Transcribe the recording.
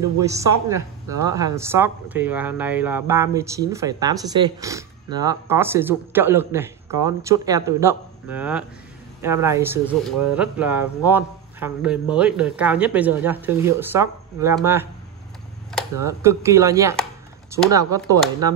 Vui Shock nha. Đó, hàng Shock thì hàng này là 39,8 cc. Đó, có sử dụng trợ lực này, có chút e tự động. Đó. Em này sử dụng rất là ngon, hàng đời mới, đời cao nhất bây giờ nha, thương hiệu Shock Lama. Đó, cực kỳ là nhẹ. Chú nào có tuổi